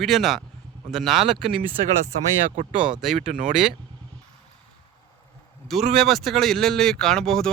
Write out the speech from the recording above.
ವಿಡಿಯೋನ ಒಂದು 4 ನಿಮಿಷಗಳ ಸಮಯ ಕೊಟ್ಟು ದಯವಿಟ್ಟು ನೋಡಿ. ದುರ್ವ್ಯವಸ್ಥೆಗಳು ಎಲ್ಲೆಲ್ಲಿ ಕಾಣಬಹುದು.